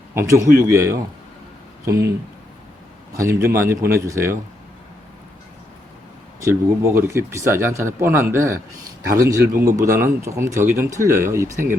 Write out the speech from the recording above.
엄청 후육이에요. 좀 관심 좀 많이 보내주세요. 질부금 뭐 그렇게 비싸지 않잖아요. 뻔한데 다른 질부금보다는 조금 격이 좀 틀려요. 잎 생긴.